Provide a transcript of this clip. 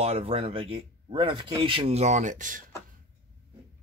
Lot of renovations on it.